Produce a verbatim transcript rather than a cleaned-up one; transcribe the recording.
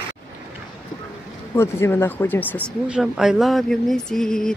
Вот где мы находимся с мужем. I love you, Мизит.